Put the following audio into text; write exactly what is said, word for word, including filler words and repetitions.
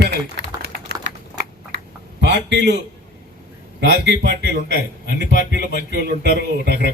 అది. పార్టీలు, రాజకీయ పార్టీలు ఉంటాయి. అన్ని పార్టీలు మంచి వాళ్ళు ఉంటారు, రకరకాల.